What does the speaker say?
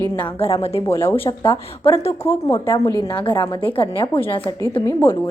मुलींना घरामध्ये बोलावू शकता, परंतु खूप मोठ्या मुलींना घरामध्ये कन्यापूजनासाठी तुम्ही बोलवू.